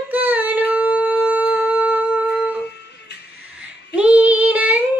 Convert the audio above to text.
ನೀ.